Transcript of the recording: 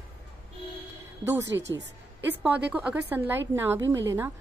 दूसरी चीज, इस पौधे को अगर सनलाइट ना भी मिले ना